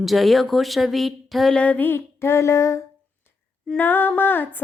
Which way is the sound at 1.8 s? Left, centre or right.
Left.